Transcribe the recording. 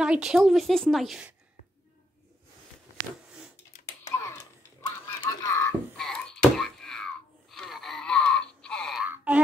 I kill with this knife.